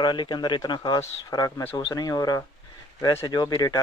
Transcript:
Trolley के अंदर इतना ख़ास फ़र्क महसूस नहीं हो रहा। वैसे जो भी।